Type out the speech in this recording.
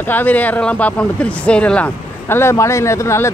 காவேரி ஆறெல்லாம் பார்ப்போம். திருச்சி சைடெல்லாம் நல்ல மழை நேரத்தில் நல்ல.